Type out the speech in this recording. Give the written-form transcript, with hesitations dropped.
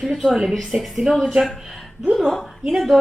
Plüto ile bir sekstili olacak. Bunu yine